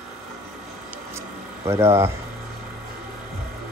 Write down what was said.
But